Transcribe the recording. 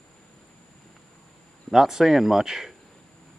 Not saying much.